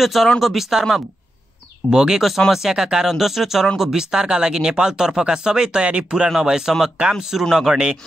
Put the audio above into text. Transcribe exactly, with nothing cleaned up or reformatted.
चरणको विस्तारमा भोगेको समस्याका कारण दोस्रो चरणको विस्तारका लागि नेपालतर्फका सबै तयारी पूरा नभएसम्म काम सुरु नगर्ने।